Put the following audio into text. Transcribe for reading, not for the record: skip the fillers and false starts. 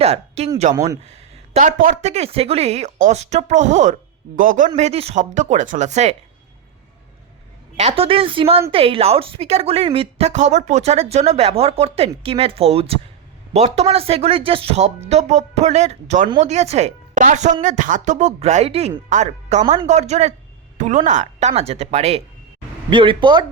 Kim Jong উন। তারপর থেকে সেগুলি অষ্টপ্রহর গগনভেদী শব্দ করে চলেছে। এতদিন সীমান্তে এই লাউডস্পিকারগুলির মিথ্যা খবর প্রচারের জন্য ব্যবহার করতেন কিমের ফৌজ। বর্তমানে সেগুলির যে শব্দ বিস্ফোরণের জন্ম দিয়েছে, তার সঙ্গে ধাতব গ্রাইডিং আর কামান গর্জনের তুলনা টানা যেতে পারে। Bureau report.